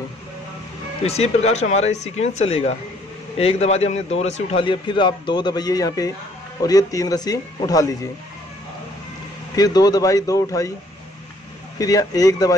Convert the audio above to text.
तो इसी प्रकार से हमारा ये सीक्वेंस चलेगा। एक दबा दिया हमने, दो रस्सी उठा लिया, फिर आप दो दबाइए यहाँ पे और ये तीन रस्सी उठा लीजिए, फिर दो दबाई, दो उठाई, फिर यहाँ एक दबाई।